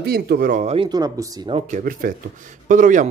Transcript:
Ha vinto però, ha vinto una bustina, ok, perfetto. Poi troviamo